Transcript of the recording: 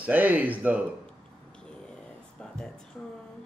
Shades though. Yeah, it's about that time.